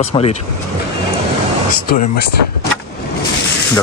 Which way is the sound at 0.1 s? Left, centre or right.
Centre.